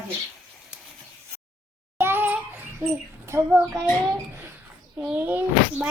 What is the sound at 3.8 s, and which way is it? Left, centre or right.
Speech, right.